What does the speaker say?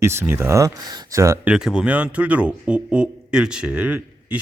있습니다. 자, 이렇게 보면 툴드로 5517.